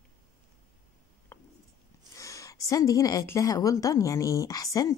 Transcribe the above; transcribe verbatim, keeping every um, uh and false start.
ساندي هنا قالت لها well done، يعني إيه؟ أحسنت.